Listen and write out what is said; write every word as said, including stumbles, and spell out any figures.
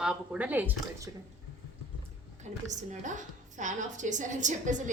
బాబు కూడా లేచిపోయాడు చూడండి, కనిపిస్తున్నాడా? Fan of చేశారని చెప్పేసి.